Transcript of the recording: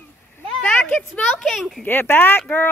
No. Back, it's smoking. Get back, girl.